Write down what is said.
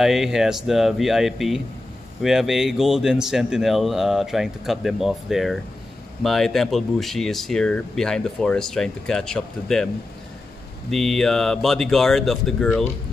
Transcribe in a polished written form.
Has the VIP. We have a golden sentinel trying to cut them off there. My Temple Bushi is here behind the forest trying to catch up to them. The bodyguard of the girl.